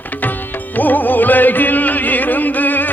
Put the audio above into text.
பூவுலகில் இருந்து.